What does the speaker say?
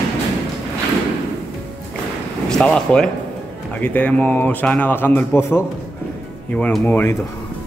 Está abajo, ¿eh? Aquí tenemos a Ana bajando el pozo y bueno, muy bonito.